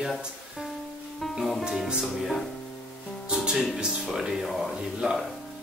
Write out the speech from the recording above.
Någonting som är så typiskt för det jag gillar.